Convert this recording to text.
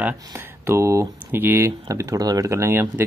है। तो ये अभी थोड़ा सा वेट कर लेंगे हम।